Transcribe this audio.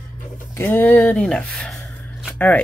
Good enough. All right.